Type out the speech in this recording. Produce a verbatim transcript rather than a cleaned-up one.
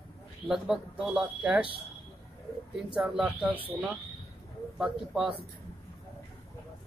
लगभग दो लाख कैश, तीन चार लाख का सोना, बाकी पास।